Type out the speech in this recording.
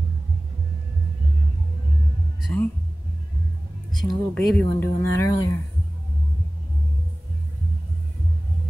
See? Seen a little baby one doing that earlier.